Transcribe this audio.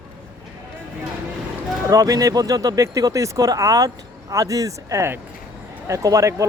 রবিন এই পর্যন্ত ব্যক্তিগত স্কোর 8, আজিজ 1। এক ওভার এক বল।